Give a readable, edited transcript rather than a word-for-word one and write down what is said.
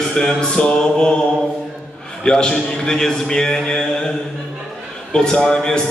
Jestem sobą, ja się nigdy nie zmienię, bo całym jestem.